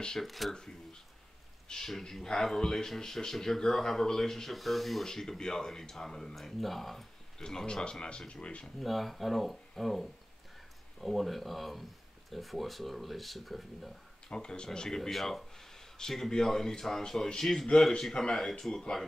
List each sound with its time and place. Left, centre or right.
0.2 s speech: centre
0.6 s a sound: centre
1.7 s speech: centre
7.4 s speech: centre
8.7 s speech: centre
14.3 s speech: left
15.0 s speech: centre